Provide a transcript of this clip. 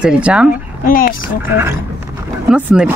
Göstereceğim. Ne? Nasıl ne?